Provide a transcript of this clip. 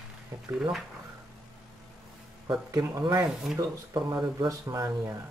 Epilog buat game online untuk Super Mario Bros Mania.